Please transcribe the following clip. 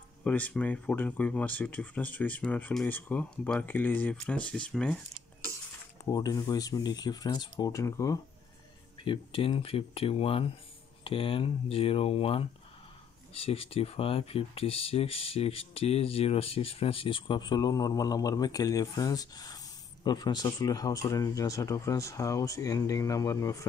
और इसमें 14 को भी मार सकते हो फ्रेंड्स। तो इसमें आप लोग इसको बार के लीजिए फ्रेंड्स। इसमें 14 को इसमें देखिए फ्रेंड्स, 14 को 15 51 10 01 65 56 60 06 फ्रेंड्स। इसको आप सब लोग नॉर्मल नंबर में खेलिए फ्रेंड्स। और फ्रेंड्स आप लोग हाउस और एंडिंग देना चाहते हो friends, house ending number में।